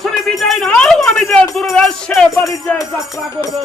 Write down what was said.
তুমি বিদায় নাও, আমি যে দূরে বাড়ি যাত্রা করবো।